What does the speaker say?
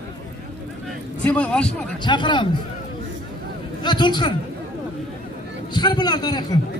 Sen boya olishmading, chaqiramiz. Ha, To'lqin. Chiqar bularni nariyoqqa.